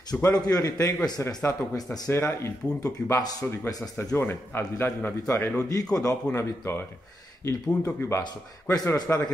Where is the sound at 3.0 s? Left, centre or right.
Centre.